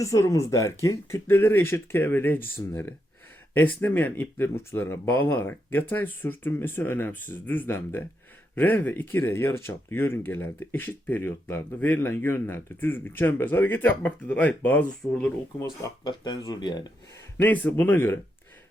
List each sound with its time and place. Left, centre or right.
0.0 s speech: centre
15.8 s speech: centre
17.3 s speech: centre